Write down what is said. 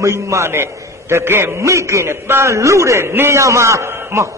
မိန်းမနဲ့ တကယ်မိခင်နဲ့သားလုတဲ့နေရာမှာ မ